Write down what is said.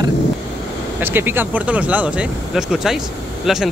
Es que pican por todos los lados, ¿eh? ¿Lo escucháis?